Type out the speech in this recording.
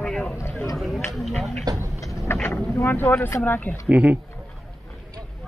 You want to order some raki? Mm-hmm.